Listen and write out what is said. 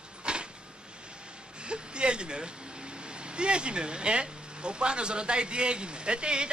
Τι έγινε ρε; Τι έγινε ρε; Ο Πάνος ρωτάει τι έγινε. Τι.